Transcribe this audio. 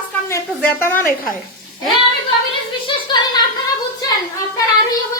সামনে একটা জেতা মানে খায়। আমি কবিরাজ বিশ্বাস করেন, আপনারা বুঝছেন, আপনারা আরো ইয়ে।